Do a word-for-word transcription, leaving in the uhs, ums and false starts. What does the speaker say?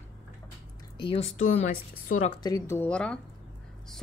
Ее стоимость сорок три доллара.